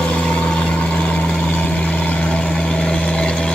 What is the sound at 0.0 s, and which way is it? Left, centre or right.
Vehicle, left.